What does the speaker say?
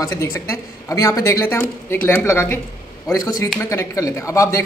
से देख सकते हैं। अभी यहाँ पे देख लेते हैं हम एक लैंप लगा के और इसको सीरीज में कनेक्ट कर लेते हैं। अब आप देख